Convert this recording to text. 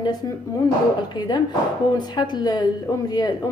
الناس منذ القدم. ونصحت الام.